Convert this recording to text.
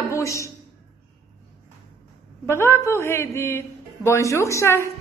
Bouche. Bravo هادي. Bonjour شهد.